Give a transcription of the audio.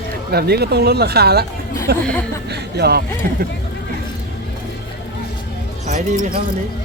แบบนี้ก็ต้องลดราคาละ หยอก ขายดีไหมครับวันนี้?